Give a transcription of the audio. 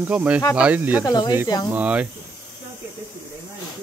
Khawp mai hlai lian tha thei khawp mai.